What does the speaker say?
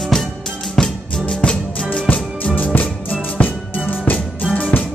(no speech)